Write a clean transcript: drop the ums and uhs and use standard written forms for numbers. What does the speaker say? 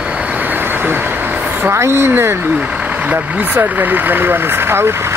So finally, Laboosa 2021 is out.